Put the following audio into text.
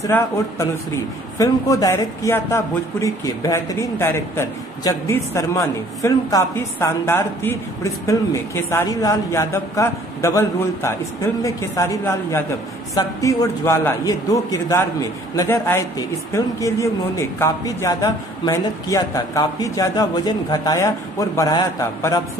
मिश्रा और तनुश्री। फिल्म को डायरेक्ट किया था भोजपुरी के बेहतरीन डायरेक्टर जगदीश शर्मा ने। फिल्म काफी शानदार थी और इस फिल्म में खेसारी लाल यादव का डबल रोल था। इस फिल्म में खेसारी लाल यादव शक्ति और ज्वाला ये दो किरदार में नजर आए थे। इस फिल्म के लिए उन्होंने काफी ज्यादा मेहनत किया था, काफी ज्यादा वजन घटाया और बढ़ाया था, पर।